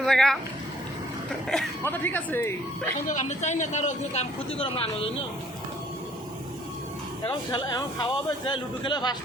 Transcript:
কথা ঠিক আছে। এখন তো আমরা চাই না কারো একদিন কাম ক্ষতি করে আমরা আনার জন্য। এখন খেলা, এখন খাওয়া হবে, যে লুডো খেলে ফার্স্ট।